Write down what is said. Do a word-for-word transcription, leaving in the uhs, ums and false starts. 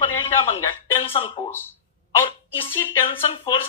पर ये क्या बन गया, टेंशन फोर्स। और इसी टेंशन फोर्स।